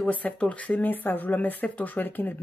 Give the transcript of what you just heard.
واش صيفطوا لك شي message ولا ما صيفطوش، ولكن.